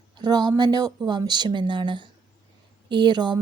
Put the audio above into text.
Romanov വംശമെന്നാണ്. ഈ.